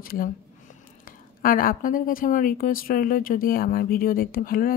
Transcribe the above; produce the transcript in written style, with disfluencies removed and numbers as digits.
ছিলাম। আর আপনাদের কাছে আমার রিকোয়েস্ট রইল, যদি আমার ভিডিও দেখতে ভালো লাগে।